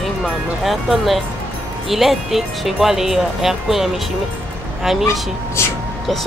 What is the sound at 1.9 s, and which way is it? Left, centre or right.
Speech, centre.